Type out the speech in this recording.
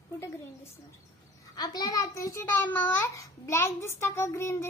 कुठे ग्रीन दिसणार आपल्या? रात्रीच्या टायमावर ब्लॅक दिसता का ग्रीन?